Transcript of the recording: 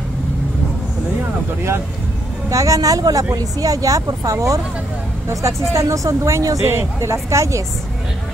Que le digan a la autoridad. Que hagan algo la policía ya, por favor. Los taxistas no son dueños de las calles.